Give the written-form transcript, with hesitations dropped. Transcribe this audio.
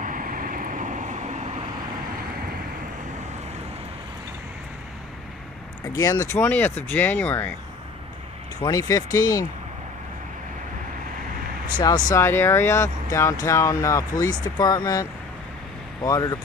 Again, the 20th of January, 2015. South Side area, downtown Police Department, Water Department.